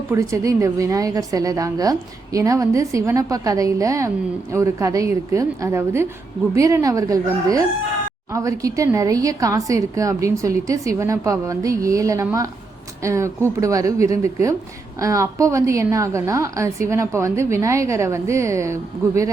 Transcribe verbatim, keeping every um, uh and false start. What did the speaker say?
பிடிச்சது இந்த விநாயகர் சிலை தாங்க. ஏன்னா வந்து சிவனப்பா கதையில் ஒரு கதை இருக்குது. அதாவது குபேரன் அவர்கள் வந்து அவர்கிட்ட நிறைய காசு இருக்குது அப்படின்னு சொல்லிட்டு சிவனப்பாவை வந்து ஏளனமாக கூப்பிடுவார் விருந்துக்கு. அப்போ வந்து என்ன ஆகும்னா, சிவனப்பா வந்து விநாயகரை வந்து குபேர.